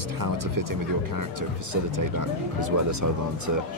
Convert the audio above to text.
How to fit in with your character and facilitate that, as well as hold on to.